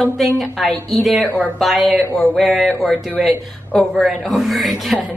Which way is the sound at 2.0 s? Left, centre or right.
Left.